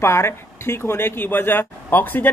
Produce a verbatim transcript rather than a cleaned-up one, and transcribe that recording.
पर ठीक होने की वजह ऑक्सीजन।